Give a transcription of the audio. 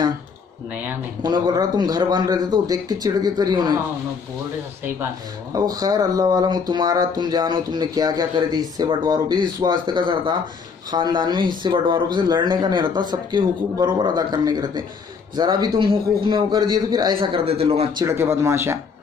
नया नहीं। उन्हें बोल रहा तुम घर बन रहे थे तो देख के चिढ़ के करी उन्हें। हाँ, बोल रहे सही बात है वो। अब खैर अल्लाह वाला वो तुम्हारा, तुम जानो तुमने क्या क्या करे थे हिस्से बंटवारों पे। इस वास्ते का सर था खानदान में हिस्से बंटवारों पे से लड़ने का नहीं रहता, सबके हुकूक बरोबर अदा करने के रहते। ज़रा भी तुम हुकूक में वो कर दिए तो फिर ऐसा कर देते लोग चिढ़ के बदमाशा।